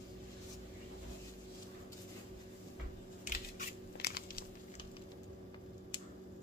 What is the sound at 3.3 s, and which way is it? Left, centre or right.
Crushing, left.